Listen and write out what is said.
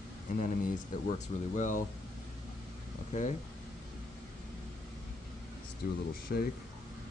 Anemones, it works really well. Okay. Let's do a little shake.